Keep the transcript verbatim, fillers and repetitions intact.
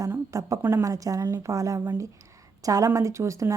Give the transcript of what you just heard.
తప్పకుండా మన ఛానల్ని ఫాలో అవ్వండి. చాలామంది చూస్తున్నారు.